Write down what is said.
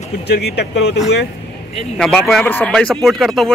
गुज्जर की टक्कर होते हुए। यहाँ बापा यहाँ पर सब भाई सपोर्ट करता हुआ।